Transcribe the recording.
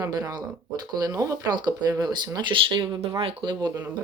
Набирала. От коли нова пралка появилася, вона щось шию вибиває, коли воду набирає.